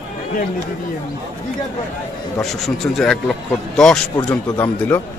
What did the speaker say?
দর্শক শুনছেন যে 1,10,000 পর্যন্ত দাম দিল।